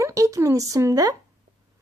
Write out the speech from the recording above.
İlk minişimdi.